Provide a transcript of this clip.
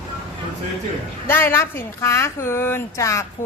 คนซื้อชื่อ ได้รับสินค้าคืนจาก